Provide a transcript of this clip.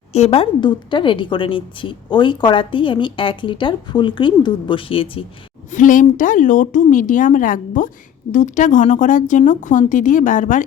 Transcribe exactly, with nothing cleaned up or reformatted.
এবার দুধটা রেডি করে নিচ্ছি। ওই কড়াতেই আমি এক litre full cream দুধ বসিয়েছি। ফ্লেমটা low to medium রাখবো। দুধটা ঘন করার জন্য খুন্তি দিয়ে বারবার।